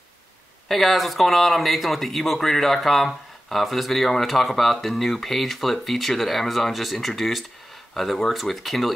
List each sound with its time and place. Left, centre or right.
0.7 s speech: centre